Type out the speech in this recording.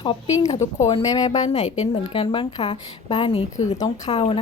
ช้อปปิ้งค่ะทุกคนแม่แม่บ้านไหนเป็นเหมือนกันบ้างคะบ้านนี้คือต้องเข้านะ